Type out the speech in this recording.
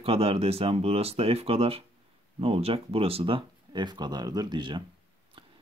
Kadar desem burası da F kadar. Ne olacak? Burası da F kadardır diyeceğim.